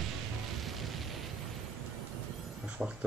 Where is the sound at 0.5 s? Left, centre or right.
Centre.